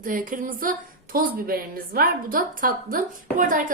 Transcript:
Kırmızı toz biberimiz var. Bu da tatlı. Bu arada